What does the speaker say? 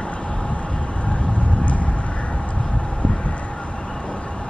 (no speech)